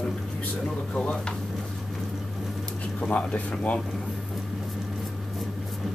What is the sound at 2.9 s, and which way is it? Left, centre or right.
Speech, left.